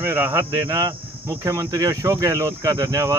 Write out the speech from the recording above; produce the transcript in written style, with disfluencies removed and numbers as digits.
में राहत देना, मुख्यमंत्री अशोक गहलोत का धन्यवाद।